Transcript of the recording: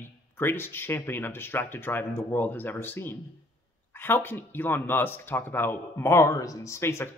Greatest champion of distracted driving the world has ever seen. How can Elon Musk talk about Mars and space?